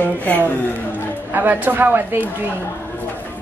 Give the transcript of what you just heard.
Abato, how are they doing?